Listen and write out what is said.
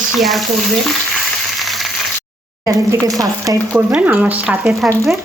Share করবেন, চ্যানেলটিকে subscribe করবেন, আমার সাথে থাকবেন।